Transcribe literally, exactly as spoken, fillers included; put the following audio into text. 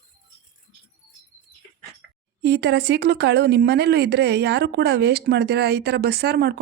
ಈ ಥರ ಸೀಕ್ಲು ಕಾಳು ನಿಮ್ಮ ಮನೇಲೂ ಇದ್ದರೆ ಯಾರು ಕೂಡ ವೇಸ್ಟ್ ಮಾಡ್ದಿರ ಈ ಥರ ಬಸ್ಸಾರು ಮಾಡ್ಕೊಂಡು.